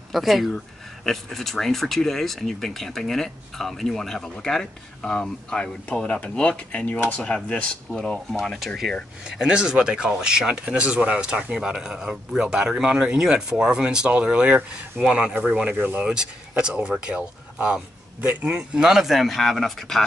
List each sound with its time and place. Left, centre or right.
0.1 s speech: centre; by 8.0 s left
8.3 s speech: centre
9.2 s speech: centre